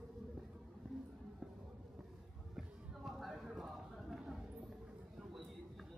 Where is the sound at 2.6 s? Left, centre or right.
Centre.